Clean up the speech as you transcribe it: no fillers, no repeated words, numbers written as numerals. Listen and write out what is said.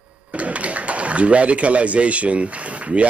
Deradicalization,